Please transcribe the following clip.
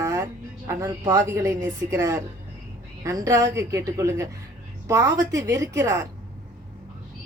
ஆனால் பாவிகளை நேசிக்கிறார். நன்றாக கேட்டுக்கொள்ளுங்க. பாவத்தை வெறுக்கிறார்.